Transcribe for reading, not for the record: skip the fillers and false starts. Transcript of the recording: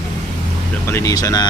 Palinisan na.